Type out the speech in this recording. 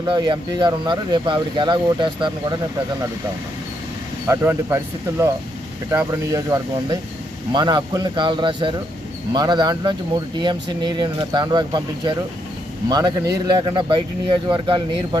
MP గారు ఉన్నారు, రేపు ఆవిడకి ఎలా ఓటేస్తారని కూడా నేను ప్రజలను అడుగుతా ఉన్నాను. అటువంటి పరిస్థితుల్లో పిఠాపురం నియోజకవర్గం ఉంది. మన హక్కుల్ని కాలరాశారు. మన దాంట్లోంచి 3 టీఎంసీ నీరు తాండవాకి పంపించారు. మనకు నీరు లేకుండా బయట నియోజకవర్గాలు నీరు.